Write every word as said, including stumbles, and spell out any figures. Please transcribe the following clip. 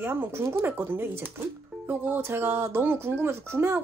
이게 한번 궁금했거든요, 이 제품. 요거 제가 너무 궁금해서 구매하고